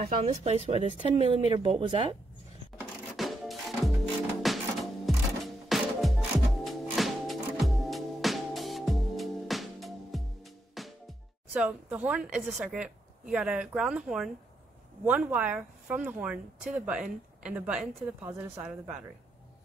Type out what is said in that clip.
I found this place where this 10 millimeter bolt was at. So the horn is a circuit. You gotta ground the horn, one wire from the horn to the button, and the button to the positive side of the battery.